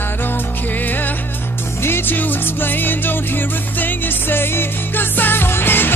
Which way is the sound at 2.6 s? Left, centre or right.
Left.